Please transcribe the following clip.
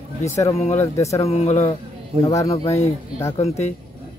ବିଶ୍ୱର ମଙ୍ଗଳ, ଦେଶର ମଙ୍ଗଳ ନବାରଣ ପାଇଁ ଡାକନ୍ତି।